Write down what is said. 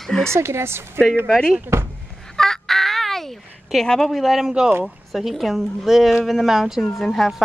It looks like it has Is that your buddy? Like Okay, how about we let him go so he can live in the mountains and have fun.